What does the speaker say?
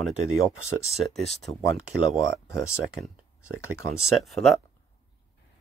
Want to do the opposite, set this to 1 kilobyte per second. So click on set for that.